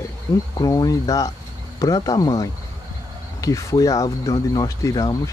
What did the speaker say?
Um clone da planta mãe, que foi a árvore de onde nós tiramos.